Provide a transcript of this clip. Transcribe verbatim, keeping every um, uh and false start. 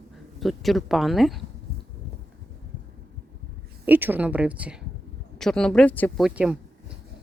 Тут тюльпани і чорнобривці. Чорнобривці потім.